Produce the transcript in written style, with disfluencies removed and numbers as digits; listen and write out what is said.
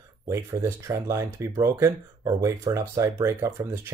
Wait for this trend line to be broken or wait for an upside breakup from this